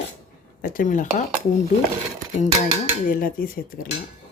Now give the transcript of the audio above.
பச்சை மிளகாய், பூண்டு, வெங்காயம் இது எல்லாத்தையும் சேர்த்துக்கிடலாம்.